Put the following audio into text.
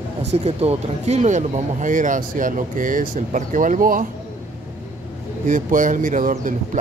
Así que todo tranquilo, ya nos vamos a ir hacia lo que es el Parque Balboa y después el Mirador de los Platos.